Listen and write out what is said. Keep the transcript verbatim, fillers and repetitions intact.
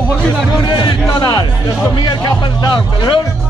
Ju större ytan är, desto mer kapacitans, eller hur?